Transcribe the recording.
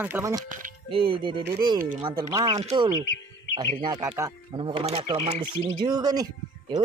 Kelemannya. Di, mantul mantul. Akhirnya kakak menemukan banyak kelemahan di sini juga nih.